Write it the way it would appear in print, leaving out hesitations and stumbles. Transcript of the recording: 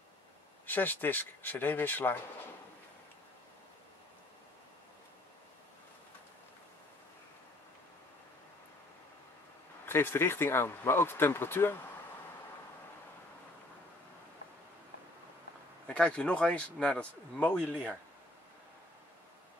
6-disc CD-wisselaar. Geeft de richting aan, maar ook de temperatuur. En kijkt u nog eens naar dat mooie leer.